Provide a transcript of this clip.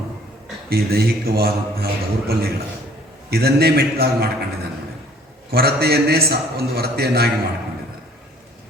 ಈ ದೈಹಿಕವಾದಂತಹ ದೌರ್ಬಲ್ಯಗಳ ಇದನ್ನೇ ಮೆಟ್ಲಾಗಿ ಮಾಡ್ಕೊಂಡಿದ್ದಾನೆ ನೋಡಿ. ಕೊರತೆಯನ್ನೇ ಒಂದು ವರತೆಯನ್ನಾಗಿ ಮಾಡ್ಕೊಂಡಿದ್ದಾನೆ.